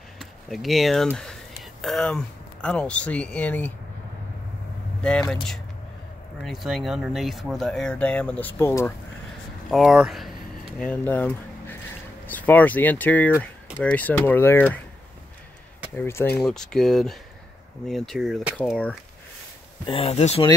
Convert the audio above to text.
Again, I don't see any damage or anything underneath where the air dam and the spoiler are. And as far as the interior, very similar there. Everything looks good on the interior of the car. This one